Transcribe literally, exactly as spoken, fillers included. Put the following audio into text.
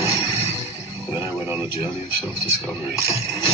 And then I went on a journey of self-discovery.